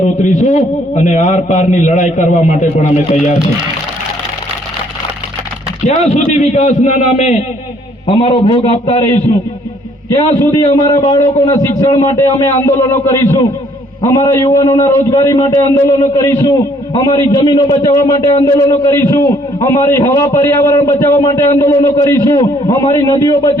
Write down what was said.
ઉતરીશું અને આર પારની લડાઈ કરવા માટે પણ અમે તૈયાર છીએ. ક્યાં સુધી વિકાસના નામે અમારો ભોગ આપતા રહીશું? ક્યાં સુધી અમારા બાળકોના શિક્ષણ માટે અમે આંદોલનો કરીશું? અમારા યુવાનોના રોજગારી માટે આંદોલનો કરીશું? અમારી જમીનો બચાવવા માટે આંદોલનો કરીશું? અમારી હવા, પર્યાવરણ બચાવવા માટે આંદોલનો કરીશું? અમારી નદીઓ બચાવવા